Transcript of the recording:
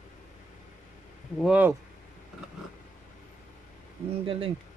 Wow! Ang galing.